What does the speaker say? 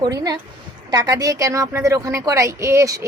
করি না, টাকা দিয়ে কেন আপনাদের ওখানে করাই।